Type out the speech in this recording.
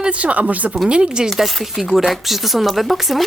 Wytrzymam. A może zapomnieli gdzieś dać tych figurek? Przecież to są nowe boksy.